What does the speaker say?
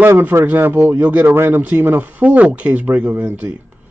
11, for example, you'll get a random team in a full case break of NT.